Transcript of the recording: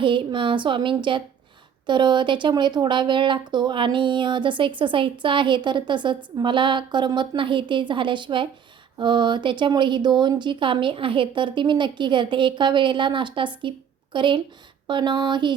आहे स्वामींच्यात, तर त्याच्यामुळे थोडा वेळ लागतो. आणि जसं एक्सरसाइजचं आहे तर तसंच मला करमत नाही ते झाल्याशिवाय. त्याच्यामुळे ही दोन जी कामे आहेत तर ती मी नक्की करते. एका वेळेला नाश्ता स्किप करेल, पण ही.